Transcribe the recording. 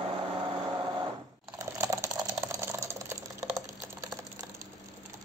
(no speech)